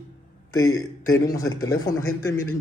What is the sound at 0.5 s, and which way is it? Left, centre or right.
Speech, left.